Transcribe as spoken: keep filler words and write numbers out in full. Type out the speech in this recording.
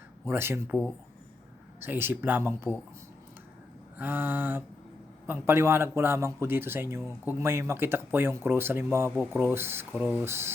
Orasyon po sa isip lamang po. Ah, pangpaliwanag ko lamang po dito sa inyo, kung may makita ko po yung cross, halimbawa po cross, cross.